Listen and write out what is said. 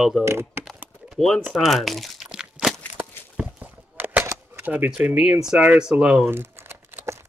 Though. One time. Between me and Cyrus alone.